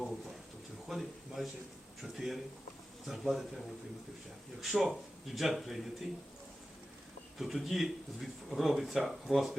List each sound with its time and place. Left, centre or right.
0.0 s a sound: centre
2.0 s speech: centre
4.6 s speech: centre
7.3 s speech: centre